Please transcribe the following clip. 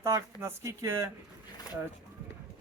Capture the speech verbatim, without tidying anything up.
Так, наскільки е,